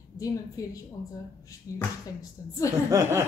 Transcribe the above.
Dem empfehle ich unser Spiel strengstens.